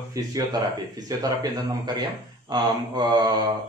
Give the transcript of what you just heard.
Physiotherapy. Physiotherapy എന്താണെന്ന് നമുക്കറിയാം.